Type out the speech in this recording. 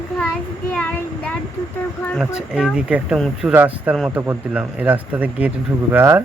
ঘাস দিয়ে আরেক দাঁড় দুটো ঘর। আচ্ছা, এইদিকে একটা উঁচু রাস্তার মতো করে দিলাম, এই রাস্তাতে গেট ঢুকবে। আর?